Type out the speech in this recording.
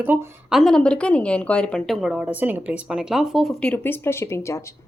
இருக்கும். அந்த நம்பருக்கு நீங்கள் என்கொயரி பண்ணிட்டு உங்களோட ஆர்டர்ஸை நீங்கள் ப்ளேஸ் பண்ணிக்கலாம். ₹450 plus shipping charge.